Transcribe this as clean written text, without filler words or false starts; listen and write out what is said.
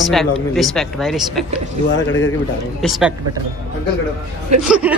Respect respect भाई, respect. दोबारा खड़े करके बिठा रहा हूँ। Respect button. Uncle खड़े।